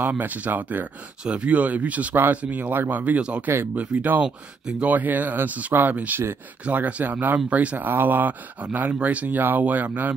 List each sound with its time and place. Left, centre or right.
0.0 s speech: right
4.2 s speech: centre
4.9 s speech: right